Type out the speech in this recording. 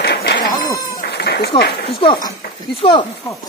తీసుకో తీసుకో తీసుకో.